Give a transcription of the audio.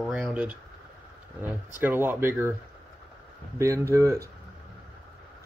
Rounded. It's got a lot bigger bend to it.